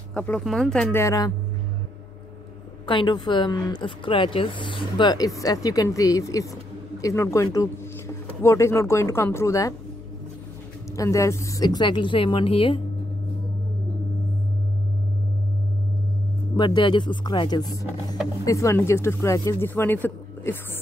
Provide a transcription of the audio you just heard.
Couple of months, and there are kind of scratches, but it's, as you can see, it's not going to, water is not going to come through that. And there's exactly the same one here, but they are just scratches. This one is just scratches. This one is